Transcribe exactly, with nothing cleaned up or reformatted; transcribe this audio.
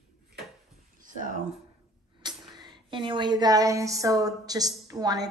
So anyway, you guys, so just wanted